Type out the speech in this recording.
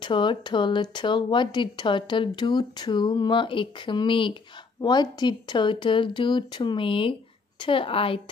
Turtle. What did turtle do to make? What did turtle do to make? T-I.